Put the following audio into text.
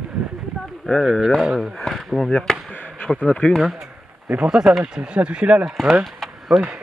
Là, comment dire? Je crois que t'en as pris une, hein. Mais pour toi, ça a touché là, là. Ouais. Ouais.